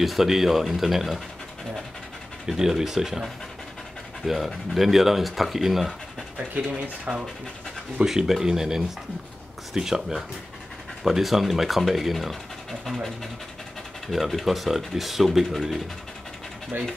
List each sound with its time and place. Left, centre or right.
0.0 s speech: centre
2.4 s speech: centre
4.3 s speech: centre
7.1 s speech: right
8.0 s speech: centre